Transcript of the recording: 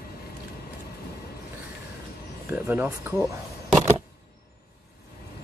Bit of an offcut.